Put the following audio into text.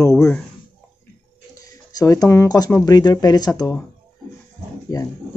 Grower. So itong Cosmo Breeder pellets na to, yan.